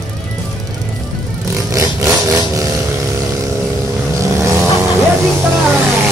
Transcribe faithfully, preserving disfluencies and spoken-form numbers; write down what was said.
Iaquinta.